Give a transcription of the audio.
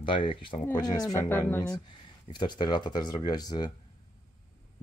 Daje jakieś tam okładziny, Nie, sprzęgła, nic. Nie. I w te 4 lata też zrobiłaś z